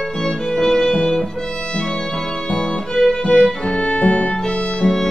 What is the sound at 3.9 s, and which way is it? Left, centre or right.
Music, left.